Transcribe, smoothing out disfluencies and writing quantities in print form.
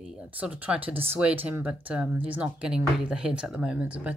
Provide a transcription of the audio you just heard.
I sort of tried to dissuade him, but he's not getting really the hint at the moment. But